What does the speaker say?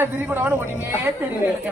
விரிகுடான்னு ஒண்ணுமே தெரியல.